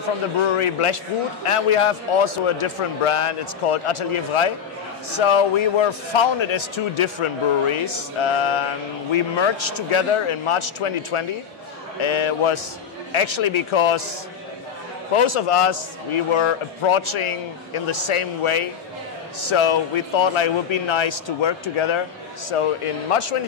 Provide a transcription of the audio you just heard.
From the brewery Blechbrut, and we have also a different brand. It's called Atelier Vrij. So we were founded as two different breweries. We merged together in March 2020. It was actually because both of us, we were approaching in the same way. So we thought like it would be nice to work together. So in March